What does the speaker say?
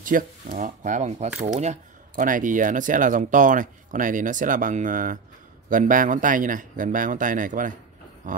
Chiếc đó, khóa bằng khóa số nhá. Con này thì nó sẽ là dòng to này, con này thì nó sẽ là bằng gần 3 ngón tay như này, gần 3 ngón tay này các bác này. Đó.